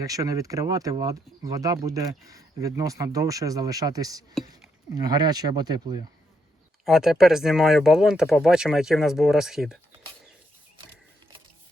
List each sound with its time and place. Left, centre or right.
0.0 s speech: centre
6.8 s speech: centre